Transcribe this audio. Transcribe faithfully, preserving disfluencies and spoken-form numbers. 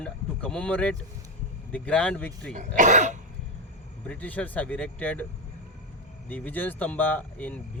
To commemorate the grand victory, uh, Britishers have erected the Vijay Stambha in.